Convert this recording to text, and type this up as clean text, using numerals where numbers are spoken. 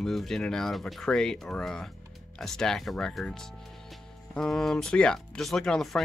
Moved in and out of a crate or a stack of records. So yeah, just looking on the front.